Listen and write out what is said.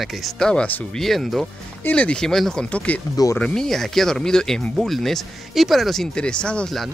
Que estaba subiendo y le dijimos, él nos contó que dormía aquí, ha dormido en Bulnes, y para los interesados la